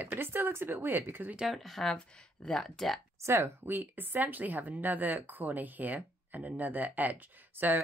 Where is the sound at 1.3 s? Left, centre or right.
Centre.